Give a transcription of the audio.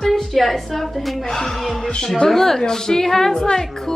Finished yet. I still have to hang my TV and do some. But look, she has like